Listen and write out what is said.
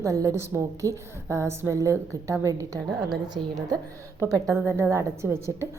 നല്ലൊരു smoky smell കിട്ടാൻ വേണ്ടിയിട്ടാണ് അങ്ങനെ ചെയ്യുന്നത്. അപ്പോൾ പെട്ടെന്ന് തന്നെ അത് അടച്ച് വെച്ചിട്ട്.